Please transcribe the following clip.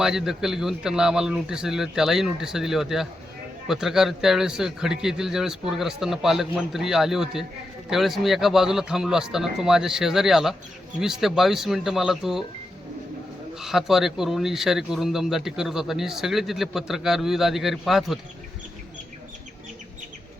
माझी दखल घेऊन त्यांना आम्हाला नोटीस दिली, त्यालाही नोटीस दिल्या होत्या. पत्रकार त्यावेळेस खडकी येथील ज्यावेळेस पूरग्रस्तांना पालकमंत्री आले होते, त्यावेळेस मी एका बाजूला थांबलो असताना तो माझ्या शेजारी आला. 20 ते 22 मिनटं मला तो हातवारे करून, इशारे करून दमदाटी करत होता आणि हे सगळे तिथले पत्रकार, विविध अधिकारी पाहत होते.